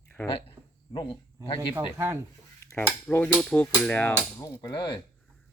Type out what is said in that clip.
ครับ ลงถ่ายคลิปดิ เข้าข้าง ครับลง YouTube พุ่นแล้ว ลงไปเลย